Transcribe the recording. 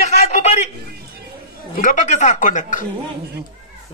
Xaalis bu bari nga bëgg Zarko nag.